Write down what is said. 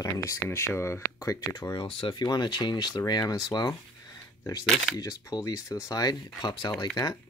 But I'm just going to show a quick tutorial. So if you want to change the RAM as well, there's this. You just pull these to the side. It pops out like that.